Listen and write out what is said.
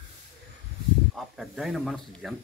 ఆ పెద్ద ఆయన మనసు ఎంత